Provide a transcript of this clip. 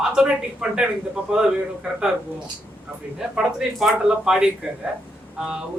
பார்த்தோன்னே டிக் பண்ணிட்டேன், எனக்கு இந்த பாப்பா தான் வேணும், கரெக்டாக இருக்கும் அப்படின்னு. படத்துலேயும் பாட்டெல்லாம் பாடியிருக்காங்க.